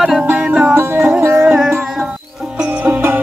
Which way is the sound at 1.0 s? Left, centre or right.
Right.